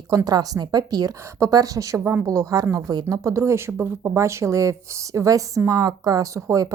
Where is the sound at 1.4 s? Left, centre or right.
Right.